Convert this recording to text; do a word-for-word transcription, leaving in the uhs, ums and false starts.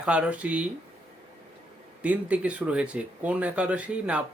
একাদশী দিন থেকে শুরু হয়েছে। কোন একাদশী না?